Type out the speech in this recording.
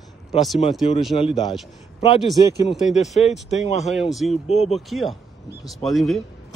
Para se manter a originalidade. Para dizer que não tem defeito, tem um arranhãozinho bobo aqui, ó. Vocês podem ver.